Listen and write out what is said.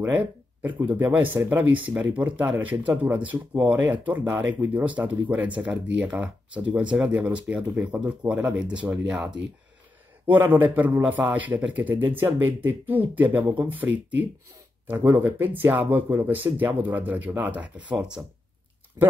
Per cui dobbiamo essere bravissimi a riportare la centratura sul cuore e a tornare quindi a uno stato di coerenza cardiaca. Lo stato di coerenza cardiaca ve l'ho spiegato prima, quando il cuore e la mente sono allineati. Ora non è per nulla facile, perché tendenzialmente tutti abbiamo conflitti tra quello che pensiamo e quello che sentiamo durante la giornata, per forza. Però